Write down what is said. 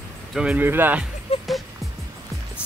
Do you want me to move that?